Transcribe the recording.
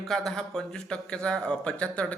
आता हा 25 टक्क्याचा 75.